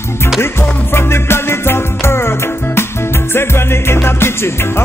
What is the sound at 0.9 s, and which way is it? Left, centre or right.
Music, left.